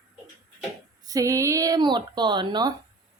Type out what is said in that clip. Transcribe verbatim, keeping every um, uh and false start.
สีหมดก่อนเนาะ